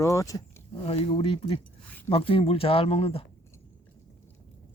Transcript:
그렇지. 아, 이거 우리 이쁜이 막둥이 물 잘 먹는다.